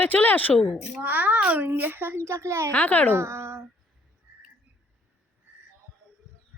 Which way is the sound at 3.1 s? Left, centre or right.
Right.